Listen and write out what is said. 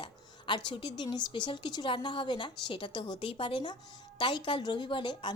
আর ছুটির দিনে স্পেশাল কিছু রান্না হবে না সেটা তো হতেই পারে না। তাই কাল রবিবারে আমি।